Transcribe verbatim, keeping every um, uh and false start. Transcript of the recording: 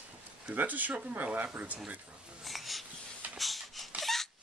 Did that just show up in my lap or did somebody drop that?